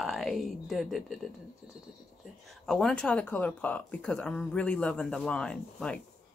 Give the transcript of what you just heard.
I want to try the ColourPop because I'm really loving the line. Like,